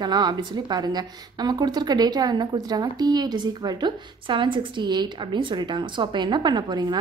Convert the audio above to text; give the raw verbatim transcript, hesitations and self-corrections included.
அப்படின்னு சொல்லி பாருங்கள். நம்ம கொடுத்துருக்க டேட்டா என்ன கொடுத்துட்டாங்க? T eight is equal to seven sixty eight அப்படின்னு சொல்லிட்டாங்க. ஸோ அப்போ என்ன பண்ண போகிறீங்கன்னா,